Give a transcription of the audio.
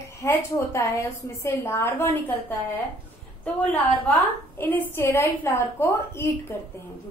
Hatch होता है, उसमें से लार्वा निकलता है, तो वो लार्वा इन स्टेराइल फ्लावर को ईट करते हैं।